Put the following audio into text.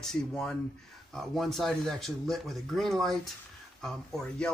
See one side is actually lit with a green light or a yellow.